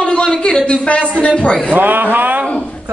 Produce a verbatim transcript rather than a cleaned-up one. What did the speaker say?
Only going to get it through fasting and prayer. Uh-huh.